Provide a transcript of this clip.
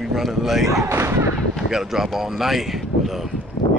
We running late. We gotta drive all night, but.